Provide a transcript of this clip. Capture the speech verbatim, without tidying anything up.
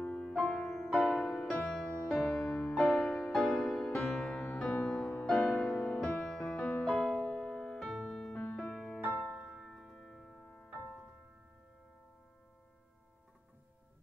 (no speech)